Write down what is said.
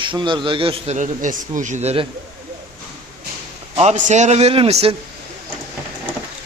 Şunları da gösterelim, eski bujileri. Abi seyara verir misin?